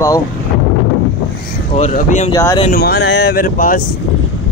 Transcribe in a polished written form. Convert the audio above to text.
आओ। और अभी हम जा रहे हैं, नुमान आया है मेरे पास।